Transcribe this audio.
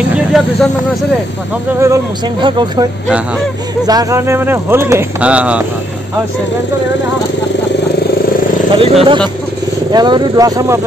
Thank you দিয়া দুজন মানুহ আছে দেই। প্ৰথমজন হৈ গ'ল মুচেংফা গগৈ, যাৰ কাৰণে মানে হ'লগে। আৰু ছেকেণ্ডজন ইয়াৰ লগতো দুআষাৰ মই।